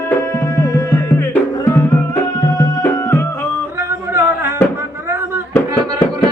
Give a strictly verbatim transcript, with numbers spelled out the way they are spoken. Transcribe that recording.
Ramudo Ramanna Rama. Rama.